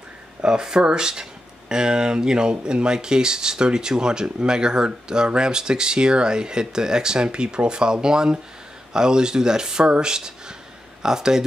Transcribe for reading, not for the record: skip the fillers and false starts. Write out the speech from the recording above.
First, and you know, in my case it's 3200 megahertz RAM sticks here. I hit the XMP profile 1. I always do that first. After I do